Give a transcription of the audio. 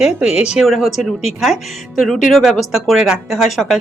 তো এসে ওরা হচ্ছে রুটি খায়, তো রুটিরও ব্যবস্থা করে রাখতে হয় সকাল।